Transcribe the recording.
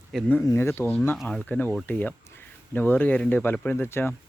എന്ന് നിങ്ങൾക്ക് തോന്നുന്ന ആൾക്ക് തന്നെ വോട്ട് ചെയ്യാം. പിന്നെ വേറെ കാര്യമുണ്ട്, പലപ്പോഴും എന്താ വെച്ചാൽ.